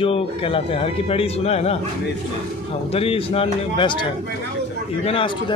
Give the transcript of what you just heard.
जो कहलाते हैं, हर की पैड़ी सुना है ना? नहीं सुना। हाँ, उधर ही स्नान बेस्ट है। You can ask to.